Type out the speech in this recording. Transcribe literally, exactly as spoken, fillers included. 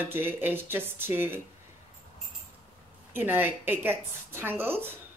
Do is just to, you know, it gets tangled.